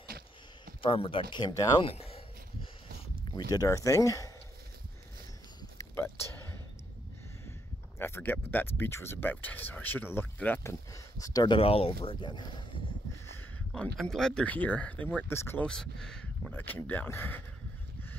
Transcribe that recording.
Farmer Doug came down and we did our thing. But I forget what that speech was about, so I should have looked it up and started all over again. I'm glad they're here. They weren't this close when I came down.